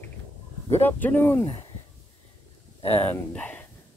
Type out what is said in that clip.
Good afternoon. And